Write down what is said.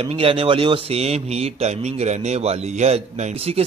Timing रहने वाली है वो सेम ही टाइमिंग रहने वाली है। इसी के।